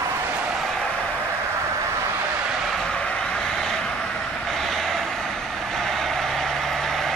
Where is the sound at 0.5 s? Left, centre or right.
Centre.